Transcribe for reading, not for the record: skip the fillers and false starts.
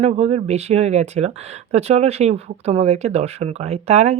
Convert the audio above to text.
ভোগের বেশি হয়ে গেছিলো। তো চলো সেই ভোগ তোমাদেরকে দর্শন করাই। তার আগে।